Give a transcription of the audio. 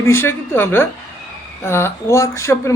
বিষয়ে কিন্তু আমরা ওয়ার্কশপের।